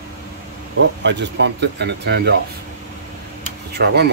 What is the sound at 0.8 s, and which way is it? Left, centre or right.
Speech, right.